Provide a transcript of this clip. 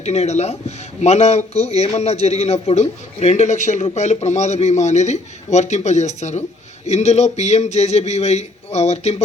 యెడల మనకు ఏమన్నా జరిగినప్పుడు 2 లక్షల రూపాయలు ప్రమాద బీమా అనేది వర్తింపజేస్తారు. ఇందులో PMJJBY వర్తింప.